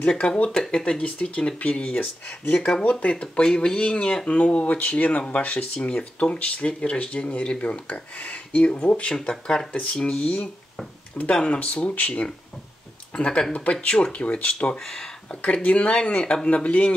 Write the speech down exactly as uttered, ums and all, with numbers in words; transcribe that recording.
Для кого-то это действительно переезд, для кого-то это появление нового члена в вашей семье, в том числе и рождение ребенка. И, в общем-то, карта семьи в данном случае, она как бы подчеркивает, что кардинальное обновление.